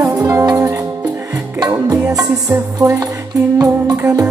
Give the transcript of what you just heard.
Amor que un día sí se fue y nunca más.